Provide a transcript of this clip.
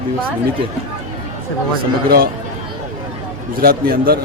દિવસ નિમિત્તે સમગ્ર ગુજરાતની અંદર.